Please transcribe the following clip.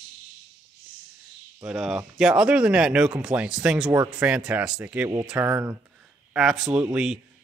But yeah, other than that, no complaints. Things work fantastic. It will turn absolutely